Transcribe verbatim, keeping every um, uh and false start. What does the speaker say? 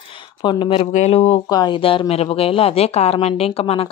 పండు మిరపకాయలు ఒక ఐదారు మిరపకాయలు, అదే కారం అండి. ఇంకా మనకు.